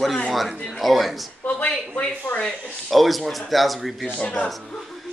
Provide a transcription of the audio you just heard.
What he wanted, always. Well, wait, wait for it. Always wants 1,000 green ping pong balls.